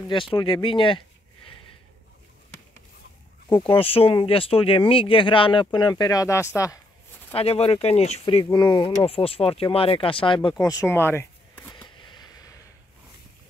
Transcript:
Destul de bine, cu consum destul de mic de hrană până în perioada asta. Adevărul că nici frigul nu a fost foarte mare ca să aibă consum mare.